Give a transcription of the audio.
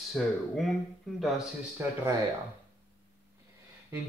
Unten, das ist der Dreier. In